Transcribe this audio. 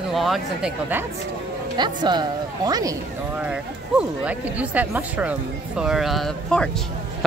Logs and think, well, that's a awning, or, ooh, I could use that mushroom for a porch.